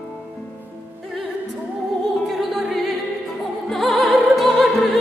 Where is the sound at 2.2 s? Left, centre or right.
Centre.